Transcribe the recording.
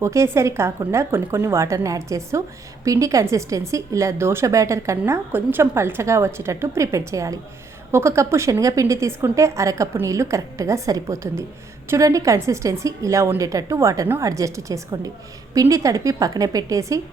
ఒకేసారి కాకుండా కొన్ని కొన్ని వాటర్ని యాడ్ చేస్తూ పిండి కన్సిస్టెన్సీ ఇలా దోశ బ్యాటర్ కన్నా కొంచెం పల్చగా వచ్చేటట్టు ప్రిపేర్ చేయాలి. ఒక కప్పు శనగపిండి తీసుకుంటే అరకప్పు నీళ్లు కరెక్ట్గా సరిపోతుంది. చూడండి, కన్సిస్టెన్సీ ఇలా ఉండేటట్టు వాటర్ను అడ్జస్ట్ చేసుకోండి. పిండి తడిపి పక్కన పెట్టేసి.